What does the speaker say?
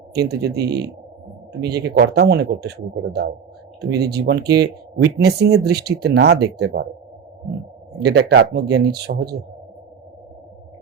কিন্তু যদি তুমি নিজেকে কর্তা মনে করতে শুরু করে দাও, তুমি যদি জীবনকে উইটনেসিংয়ের দৃষ্টিতে না দেখতে পারো, যেটা একটা আত্মজ্ঞানী সহজে হয়।